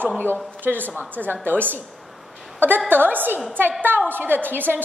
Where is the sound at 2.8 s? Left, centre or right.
Right.